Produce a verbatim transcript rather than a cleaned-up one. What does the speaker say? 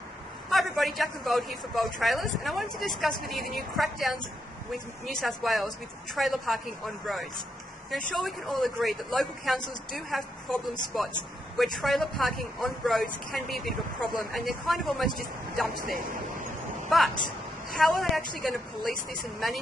Hi everybody, Jacqueline Bold here for Bold Trailers, and I wanted to discuss with you the new crackdowns with New South Wales with trailer parking on roads. Now, I'm sure we can all agree that local councils do have problem spots where trailer parking on roads can be a bit of a problem, and they're kind of almost just dumped there. But how are they actually going to police this and manage